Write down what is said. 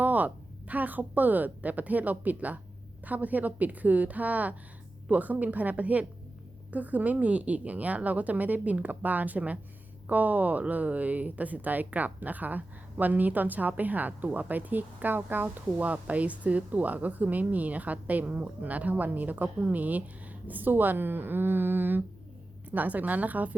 ก็ถ้าเขาเปิดแต่ประเทศเราปิดล่ะ ถ้าประเทศเราปิดคือถ้า ตั๋วเครื่องบินภายในประเทศ ก็คือไม่มีอีกอย่างเงี้ย เราก็จะไม่ได้บินกลับบ้านใช่ไหม ก็เลยตัดสินใจกลับนะคะ วันนี้ตอนเช้าไปหาตั๋วไปที่ 99 ทัวร์ไปซื้อตั๋วก็คือไม่มีนะคะ เต็มหมดนะทั้งวันนี้แล้วก็พรุ่งนี้ ส่วน หลังจากนั้นนะคะ